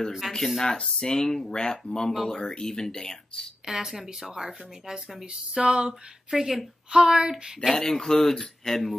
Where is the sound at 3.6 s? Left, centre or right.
Centre.